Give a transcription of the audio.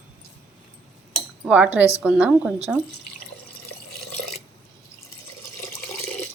Water వేసుకుందాం కొంచెం.